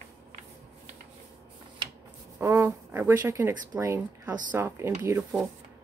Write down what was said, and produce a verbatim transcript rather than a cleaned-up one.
Oh, I wish I can explain how soft and beautiful.